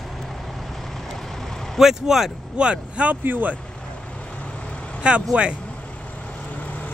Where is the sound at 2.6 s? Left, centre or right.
Right.